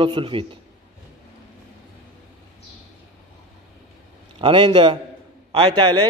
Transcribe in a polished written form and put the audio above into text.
Sulfid. Ana endi aytaylik.